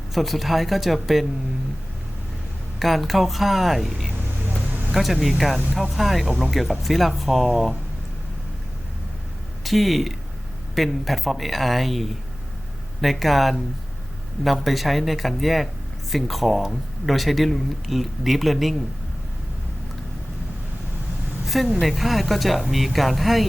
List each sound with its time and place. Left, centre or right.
0.1 s speech: centre
2.7 s speech: centre
9.6 s speech: centre
21.4 s a sound: centre
21.8 s speech: centre